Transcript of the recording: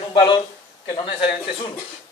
Un valor que no necesariamente es 1.